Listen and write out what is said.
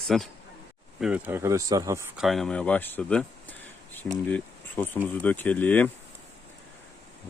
Evet arkadaşlar, hafif kaynamaya başladı. Şimdi sosumuzu dökelim.